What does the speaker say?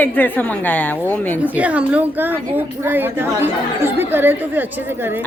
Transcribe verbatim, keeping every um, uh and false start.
एक जैसा मंगाया, वो मेन. क्योंकि हम लोगों का वो पूरा ये था कि कुछ भी करें तो फिर अच्छे से करें.